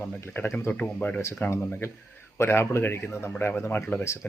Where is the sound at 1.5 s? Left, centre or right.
Left.